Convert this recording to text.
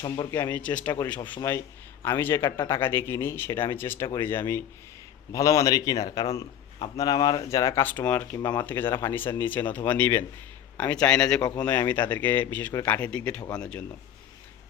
সম্পর্কে আমি চেষ্টা করি সবসময়, আমি যে কাঠটা টাকা দিয়ে কিনি সেটা আমি চেষ্টা করি যে আমি ভালো মানেরই কেনার। কারণ আপনারা আমার যারা কাস্টমার কিংবা আমার থেকে যারা ফার্নিচার নিয়েছেন অথবা নেবেন, আমি চাই না যে কখনোই আমি তাদেরকে বিশেষ করে কাঠের দিক দিয়ে ঠকানোর জন্য।